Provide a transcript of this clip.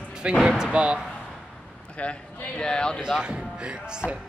Finger up to bar. Okay. Yeah, I'll do that. Sick.